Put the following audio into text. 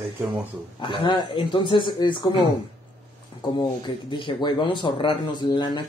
Qué hermoso. Ajá, entonces es como que dije, güey, vamos a ahorrarnos lana.